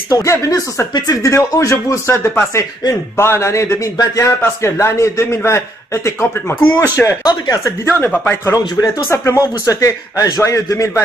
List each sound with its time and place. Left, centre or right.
0.1 s a man's voice: left
6.6 s speech: left
7.2 s speech: left
7.8 s speech: left
8.5 s a man's voice: left